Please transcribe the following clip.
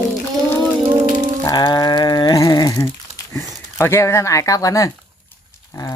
โอเค ไปท่าน อ้ายกลับก่อนเนอะ